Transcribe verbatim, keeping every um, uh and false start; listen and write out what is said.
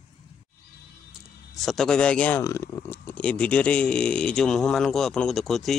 ସତ କହିବେ ଆଜ୍ଞା, ଏ ଭିଡ଼ିଓରେ ଏ ଯେଉଁ ମୁହଁମାନଙ୍କୁ ଆପଣଙ୍କୁ ଦେଖାଉଛି।